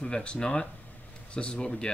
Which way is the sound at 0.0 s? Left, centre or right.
Left.